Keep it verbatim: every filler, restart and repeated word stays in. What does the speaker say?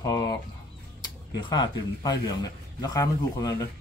พอ สินค้าติดป้ายเหลืองเนี่ยราคามันถูกขนาดเลย